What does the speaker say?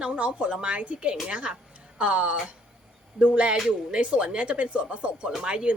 น้องๆผลไม้ที่เก่งเนี่ยค่ะ ดูแลอยู่ในสวนเนี่ยจะเป็นสวนผสมผลไม้ยืน